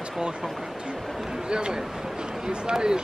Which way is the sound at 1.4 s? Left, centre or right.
Right.